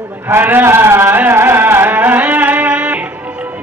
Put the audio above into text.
హర.